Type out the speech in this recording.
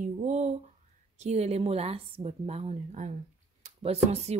Siwo ki rele molas, but m pa konnen, I don't know. But son siwo.